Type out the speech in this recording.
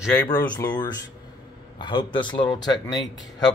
JBros Lures. I hope this little technique helps.